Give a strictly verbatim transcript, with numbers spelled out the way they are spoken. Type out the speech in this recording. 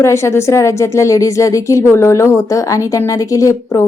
अशा दुसऱ्या राज्यातल्या लेडीजला देखील बोलवलं होतं आणि त्यांना देखील हे प्रो.